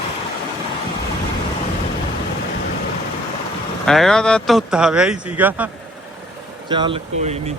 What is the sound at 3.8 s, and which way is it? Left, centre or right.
Speech, centre.